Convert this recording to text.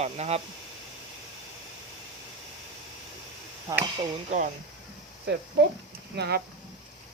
นะครับ หาศูนย์ก่อน เสร็จปุ๊บนะครับ